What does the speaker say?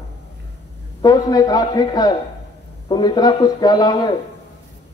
तो उसने कहा, ठीक है, तुम इतना कुछ क्या लाओगे?